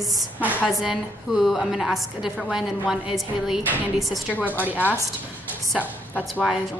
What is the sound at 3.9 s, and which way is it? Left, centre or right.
Speech, centre.